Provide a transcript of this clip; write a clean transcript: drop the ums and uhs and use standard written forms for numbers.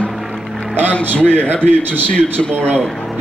And we're happy to see you tomorrow.